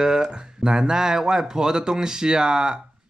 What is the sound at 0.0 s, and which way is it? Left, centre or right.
Speech, centre.